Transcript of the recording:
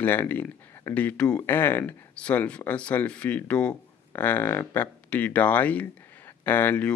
D2 and sulfidopeptidyl and